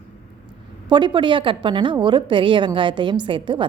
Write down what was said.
பொடி பொடியாக கட் பண்ணின ஒரு பெரிய வெங்காயத்தையும் சேர்த்து.